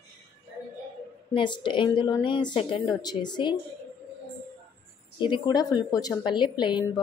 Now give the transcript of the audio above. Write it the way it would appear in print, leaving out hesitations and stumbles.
Next ఇందులోనే second వచ్చేసి ఇది కూడా ఫుల్ పోచంపల్లి ప్లెయిన్.